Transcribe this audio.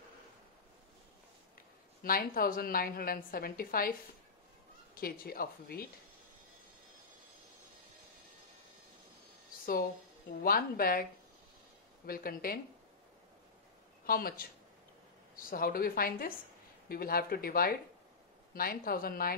9,975 kg of wheat. So one bag will contain how much? So how do we find this? We will have to divide 9,900.